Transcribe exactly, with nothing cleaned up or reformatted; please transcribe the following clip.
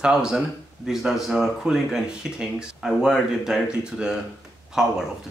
thousand. This does uh, cooling and heating. I wired it directly to the power of the